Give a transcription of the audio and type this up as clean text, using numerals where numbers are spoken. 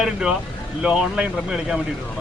1000 രൂപ online rummy കളിക്കാൻ വേണ്ടിയിട്ടുണ്ട്.